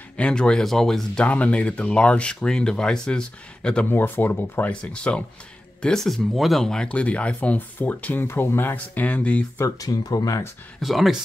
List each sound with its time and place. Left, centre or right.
0.2 s speech: centre
1.2 s speech: left
3.9 s speech: left
4.6 s speech: centre
6.0 s speech: centre
6.9 s speech: left
8.3 s speech: left
8.7 s speech: left
9.8 s speech: left
10.8 s speech: centre